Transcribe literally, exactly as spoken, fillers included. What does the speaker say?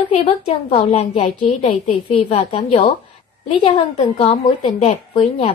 Trước khi bước chân vào làng giải trí đầy thị phi và cám dỗ, Lý Gia Hân từng có mối tình đẹp với nhà.